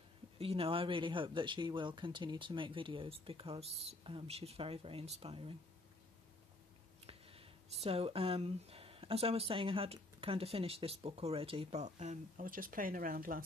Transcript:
You know, I really hope that she will continue to make videos because she's very, very inspiring. So, as I was saying, I had kind of finished this book already, but I was just playing around last